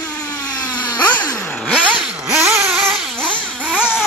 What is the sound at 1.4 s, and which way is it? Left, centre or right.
Vehicle, centre.